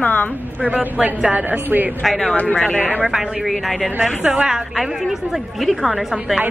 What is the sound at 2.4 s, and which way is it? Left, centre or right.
Speech, left.